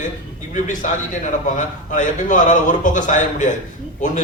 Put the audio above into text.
இப்படி இப்படி சாஞ்சிட்டே நடப்பாங்க. ஆனா எப்பயுமே அவரால் ஒரு பக்கம் சாய முடியாது. ஒண்ணு.